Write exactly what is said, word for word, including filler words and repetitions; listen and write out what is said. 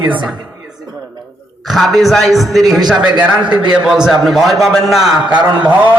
দিয়েছে। খাদিজা স্ত্রী হিসাবে গ্যারান্টি দিয়ে বলছে, আপনি ভয় পাবেন না, কারণ ভয়।